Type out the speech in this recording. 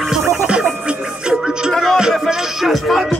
Esta no es referencia al Fatu.